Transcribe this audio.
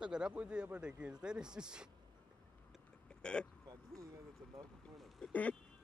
तो घरा पूछे, पर खींचते रहे।